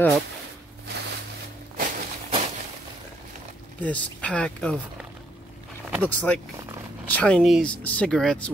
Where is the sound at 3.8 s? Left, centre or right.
Centre.